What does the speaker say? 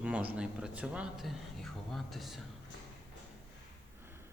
Можна і працювати, і ховатися.